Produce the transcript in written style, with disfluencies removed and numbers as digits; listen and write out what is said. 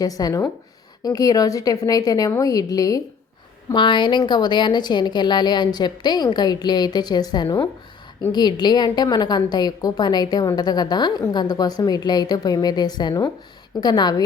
చేశాను. ఇంక ఈరోజు టిఫిన్ అయితేనేమో ఇడ్లీ. మా ఆయన ఇంకా ఉదయాన్నే చేనుకి వెళ్ళాలి అని చెప్తే ఇంకా ఇడ్లీ అయితే చేశాను. ఇంక ఇడ్లీ అంటే మనకు అంత ఎక్కువ పని అయితే ఉండదు కదా, ఇంక అందుకోసం ఇడ్లీ అయితే పొయ్యి మీద వేసాను. ఇంకా నవి.